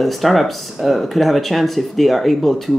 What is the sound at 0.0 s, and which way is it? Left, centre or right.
Speech, centre.